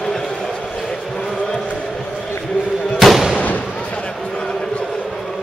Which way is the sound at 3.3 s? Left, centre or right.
Left.